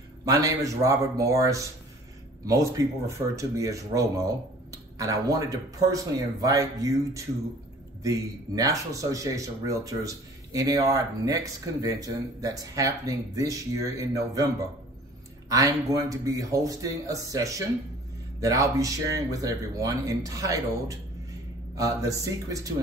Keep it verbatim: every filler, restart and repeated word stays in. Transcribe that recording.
My name is Robert Morris. Most people refer to me as Romo, and I wanted to personally invite you to the National Association of Realtors N A R Next Convention that's happening this year in November. I'm going to be hosting a session that I'll be sharing with everyone entitled uh, The Secrets to